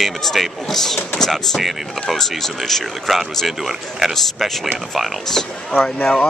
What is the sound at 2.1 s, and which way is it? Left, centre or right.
Speech, centre.